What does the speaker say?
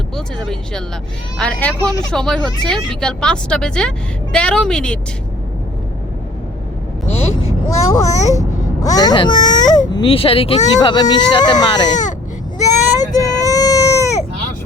পৌঁছে যাবে ইনশাল্লাহ। আর এখন সময় হচ্ছে বিকাল 5টা বেজে 13 মিনিট। দেখেন মিশারিকে কিভাবে মিশরাতে মারে।